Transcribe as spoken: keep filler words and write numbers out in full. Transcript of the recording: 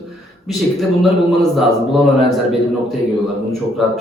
Bir şekilde bunları bulmanız lazım. Bulan öğrenciler belli bir noktaya geliyorlar. Bunu çok rahat bir